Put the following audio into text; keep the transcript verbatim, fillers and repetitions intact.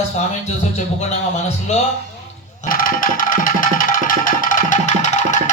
స్వామిని చూస్తూ చెప్పుకున్నామా మనసులో.